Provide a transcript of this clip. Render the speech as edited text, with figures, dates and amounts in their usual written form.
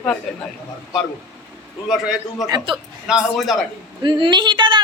পারবো। তুমি বসো, এই তুমি বসো। না, ওই দাঁড়ায়। নিহিতা।